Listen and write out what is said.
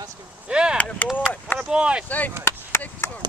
Yeah. Atta boy. Atta boy. Safe. Safe.